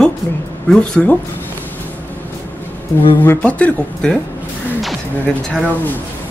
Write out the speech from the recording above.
네. 왜 없어요? 왜 배터리가 없대? 지금 촬영.